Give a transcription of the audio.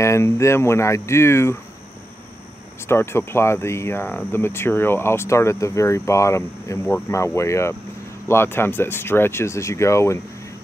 And then when I do start to apply the material, I'll start at the very bottom and work my way up. A lot of times that stretches as you go, and